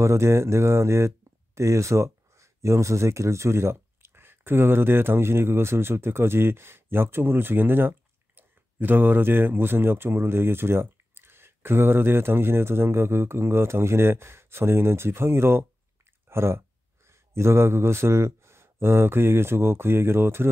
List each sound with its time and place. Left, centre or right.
0.0 s speech: right